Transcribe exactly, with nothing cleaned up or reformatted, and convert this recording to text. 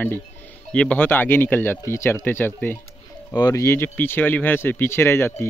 ये बहुत आगे निकल जाती है चरते चरते, और ये जो पीछे वाली भैंस है पीछे रह जाती है।